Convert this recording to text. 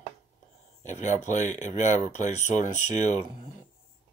If y'all ever played Sword and Shield,